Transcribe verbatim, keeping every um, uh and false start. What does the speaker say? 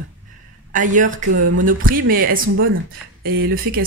ailleurs que Monoprix, mais elles sont bonnes. Et le fait qu'elles